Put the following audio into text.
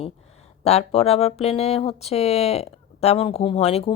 তারপর আবার প্লেনে হচ্ছে তেমন ঘুম হয়নি। ঘুম।